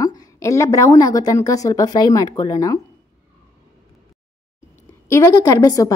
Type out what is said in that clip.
ಎಲ್ಲ ಬ್ರೌನ್ ಆಗೋ ತನಕ ಸ್ವಲ್ಪ ಫ್ರೈ ಮಾಡ್ಕೊಳ್ಳೋಣ. ಇವಾಗ ಕರ್ಬೇವು ಸೊಪ್ಪು.